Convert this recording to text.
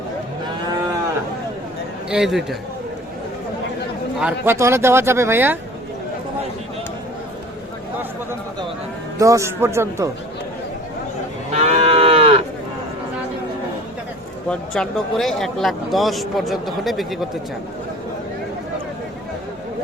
এই দুইটা। আর কত হলে দেওয়া যাবে ভাইয়া? 10 পর্যন্ত। 55 করে 1,10,000 পর্যন্ত হলে বিক্রি করতে চান।